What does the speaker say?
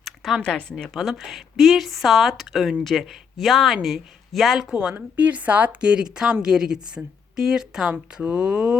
Tam tersini yapalım. Bir saat önce, yani yelkovanın bir saat geri, tam geri gitsin. Bir tam tur.